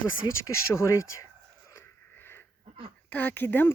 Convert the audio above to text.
Свічки, що горить. Так, ідемо.